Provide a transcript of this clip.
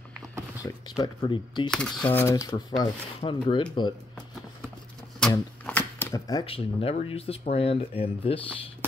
I expect pretty decent size for 500, but, and I've actually never used this brand, and this